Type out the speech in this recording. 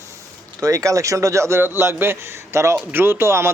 তো এই কালেকশনটা যাদের লাগবে তারা দ্রুত আমাদের।